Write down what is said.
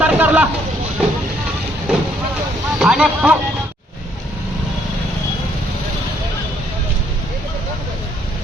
सरकारला आणि.